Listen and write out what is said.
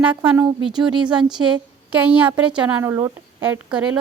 નાખવાનું બીજું રીઝન છે કે અહીંયા આપણે ચણાનો લોટ એડ કરેલો.